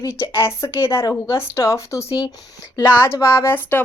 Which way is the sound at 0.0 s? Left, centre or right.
Left.